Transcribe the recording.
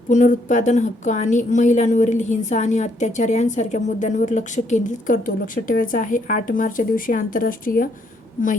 पुनरुत्पादन हक्क आणि महिलांवरील हिंसा आणि अत्याचार यांसारख्या मुद्द्यांवर लक्ष केंद्रित करतो. लक्षात ठेवायचं आहे, 8 मार्चच्या दिवशी आंतरराष्ट्रीय महिला.